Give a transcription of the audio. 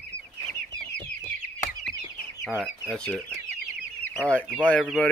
All right, that's it. All right, goodbye, everybody.